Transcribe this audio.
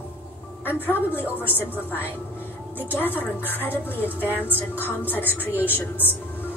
I'm probably oversimplifying. The Geth are incredibly advanced and complex creations.